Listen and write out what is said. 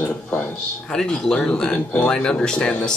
At a price, How did he learn that? Well, I understand this.